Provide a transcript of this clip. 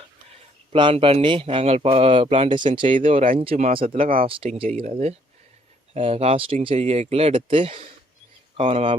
Plan பண்ணி நாங்கள் plantation செய்து ஒரு 5 மாதத்தில் ஹார்வெஸ்டிங் செய்கிறது. ஹார்வெஸ்டிங் செய்யக்குள்ள எடுத்து கவனமாக.